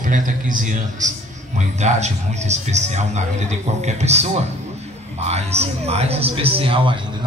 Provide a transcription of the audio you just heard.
Completa 15 anos, uma idade muito especial na vida de qualquer pessoa, mas mais especial ainda.